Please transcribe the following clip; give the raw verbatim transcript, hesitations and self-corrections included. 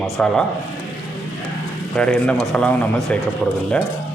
மசாலா. வேறு எந்த மசாலாவும் நம்ம சேர்க்க போகிறதில்ல.